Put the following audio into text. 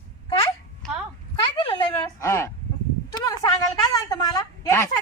काय? हा. काय दिलं लय वेळेस? हा. तुम्हाला सांगायला काय झालं मला? याच्यासाठी.